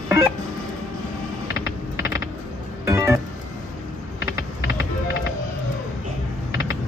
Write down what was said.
(no speech)